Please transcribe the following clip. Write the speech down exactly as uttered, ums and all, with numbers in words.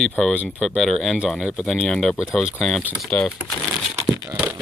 Cheap hose and put better ends on it, but then you end up with hose clamps and stuff. Um,